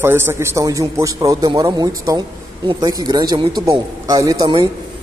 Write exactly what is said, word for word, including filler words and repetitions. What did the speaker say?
Fazer essa questão de um posto para outro demora muito, então um tanque grande é muito bom. Ali também.